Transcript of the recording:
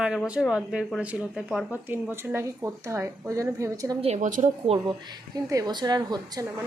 আগের বছর রথ বের করেছিল, তাই পরপর 3 বছর নাকি করতে হয়। ওই জন্য ভেবেছিলাম যে এবছরও করব, কিন্তু এবছর আর হচ্ছে না। মানে।